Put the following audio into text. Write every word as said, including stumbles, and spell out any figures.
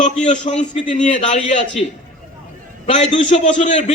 স্বকীয় সংস্কৃতি নিয়ে দাঁড়িয়ে আছি। প্রায় দুইশো বছরের।